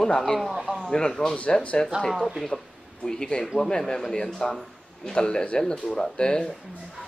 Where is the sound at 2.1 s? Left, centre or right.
Centre.